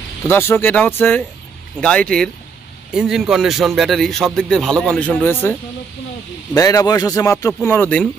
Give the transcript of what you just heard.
তো দর্শক, এটা হচ্ছে গাড়িটির engine condition, battery সব দিক দিয়ে ভালো কন্ডিশন রয়েছে। ব্যাটারিটা বয়স হচ্ছে মাত্র 15 দিন।